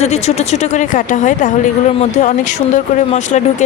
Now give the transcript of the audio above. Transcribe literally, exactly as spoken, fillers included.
যদি ছোট ছোট করে কাটা হয় তাহলে এগুলোর মধ্যে অনেক সুন্দর করে মশলা ঢুকে।